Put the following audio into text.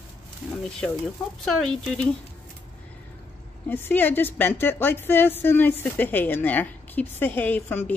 Let me show you. Oh, sorry, Judy. You see, I just bent it like this and I stick the hay in there. Keeps the hay from being